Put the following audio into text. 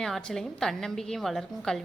ஆற்றலையும் தன்னம்பிக்கையும் வளர்க்கும் கல்வி.